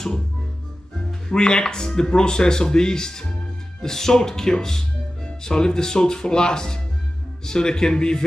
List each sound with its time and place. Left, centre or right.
1.3 s speech: centre